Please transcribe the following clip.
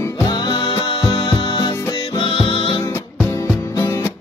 Lástima.